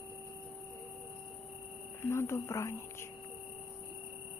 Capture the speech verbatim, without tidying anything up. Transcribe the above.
На добраніч.